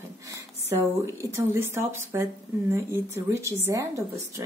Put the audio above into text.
So it only stops when it reaches the end of a string.